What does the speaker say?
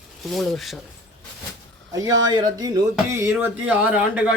மூல வருஷம். 5126 ஆண்டுகள்.